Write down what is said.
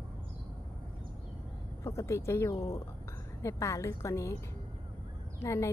ปกติจะอยู่ ในป่าลึกกว่านี้ และใน